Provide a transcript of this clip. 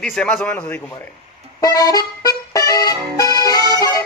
Dice más o menos así, compadre.